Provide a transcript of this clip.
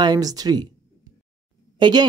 Times 3. Again,